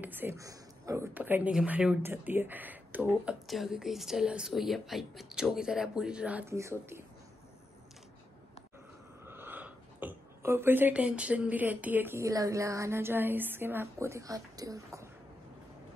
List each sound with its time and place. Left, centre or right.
0.0 s speech: centre
9.2 s speech: centre